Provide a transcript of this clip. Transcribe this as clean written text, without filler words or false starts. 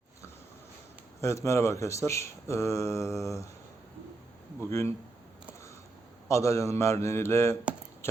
Evet, merhaba arkadaşlar. Bugün Adalya'nın Merlin ile.